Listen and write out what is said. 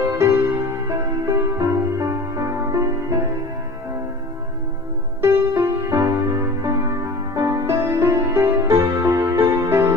(no speech)